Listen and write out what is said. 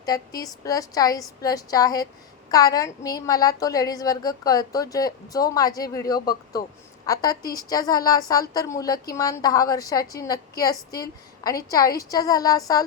त्या 30+ 40+च्या आहेत, कारण मला तो लेडीज वर्ग कळतो जो माझे व्हिडिओ बघतो. आता 30च्या झाला असाल तर मुलं किमान 10 वर्षाची नक्की असतील आणि 40च्या झाला असाल.